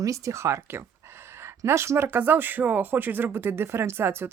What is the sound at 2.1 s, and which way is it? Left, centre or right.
Speech, right.